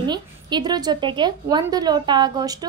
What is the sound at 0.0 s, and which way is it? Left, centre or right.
A woman's voice, centre.